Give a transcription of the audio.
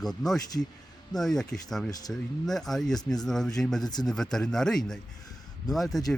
Godności, no i jakieś tam jeszcze inne, a jest Międzynarodowy Dzień Medycyny Weterynaryjnej. No ale te